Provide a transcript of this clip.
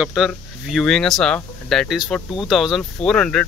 Helicopter viewing आसा, that is for 2400.